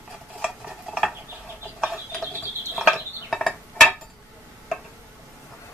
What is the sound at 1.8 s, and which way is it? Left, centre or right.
Ratchet, centre.